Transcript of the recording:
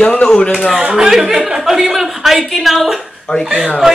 Yung nauna na ako. Sabi mo lang, ay kinaw. Ay, kinaw.